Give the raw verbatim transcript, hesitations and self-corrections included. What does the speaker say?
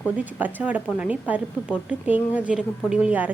கொதிச்சு பச்சை வாடை போனோடனே பருப்பு போட்டு தேங்காய், ஜீரகம், பொடி உளி அரைச்சி.